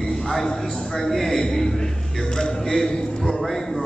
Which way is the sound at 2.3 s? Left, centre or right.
Centre.